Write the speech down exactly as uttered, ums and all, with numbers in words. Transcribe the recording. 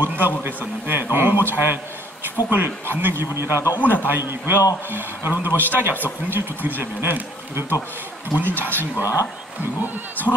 본다고 그랬었는데 너무 음. 잘 축복을 받는 기분이라 너무나 다행이고요. 음. 여러분들 뭐 시작에 앞서 공지를 좀 드리자면은 우리는 또 본인 자신과 그리고 서로.